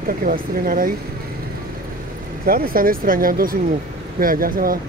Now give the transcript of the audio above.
Que va a estrenar ahí. Claro, están extrañando su... Mira, ya se va.